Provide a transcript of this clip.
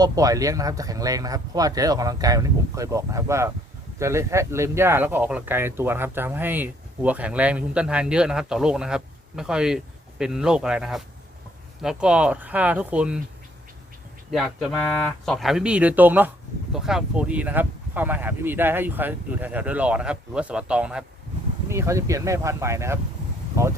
ปล่อยเลี้ยงนะครับ จะแข็งแรงนะครับเพราะว่าจะได้ออกกำลังกายวันนี้ผมเคยบอกนะครับ ว่าจะเล็มหญ้าแล้วก็ออกกำลังกายในตัวนะครับ จะทำให้วัวแข็งแรงมีภูมิต้านทานเยอะนะครับ ต่อโรคนะครับ ไม่ค่อยเป็นโรคอะไรนะครับ แล้วก็ถ้าทุกคน อยากจะมาสอบถามพี่บี้โดยตรงเนาะตรงข้ามโฟทีนะครับ เข้ามาหาพี่บี้ได้ถ้าอยู่ใครอยู่แถวๆดอยหล่อนะครับ หรือว่าสวัสตองนะครับ ที่นี่เขาจะเปลี่ยนแม่พันธุ์ใหม่นะครับ เขา